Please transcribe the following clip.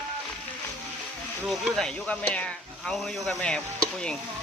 ลูกอยู่ไหนอยู่กับแม่เอาอยู่กับแม่ผู้หญิง